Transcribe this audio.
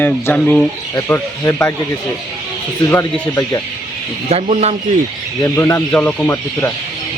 জানবু। এরপর হে বাইকে গেছে, শ্বশুর বাড়ি গেছে বাইকে। জাম্বুর নাম কি? জাম্বুর নাম জলকুমার ত্রিপুরা।